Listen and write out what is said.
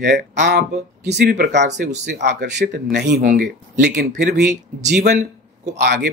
है, आप किसी भी प्रकार से उससे आकर्षित नहीं होंगे। लेकिन फिर भी जीवन को आगे